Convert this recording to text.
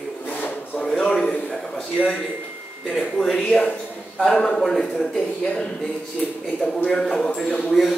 corredor y de la capacidad de la escudería, arman con la estrategia de si esta cubierta o aquella cubierta.